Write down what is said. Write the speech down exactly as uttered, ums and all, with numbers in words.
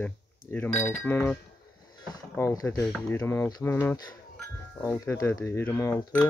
iyirmi altı manat. altı ədədi iyirmi altı manat. altı ədədi iyirmi altı.